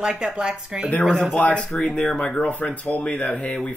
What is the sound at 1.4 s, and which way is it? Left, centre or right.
Speech, left.